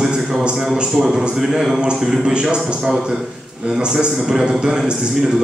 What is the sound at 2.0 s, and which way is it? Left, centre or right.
Speech, centre.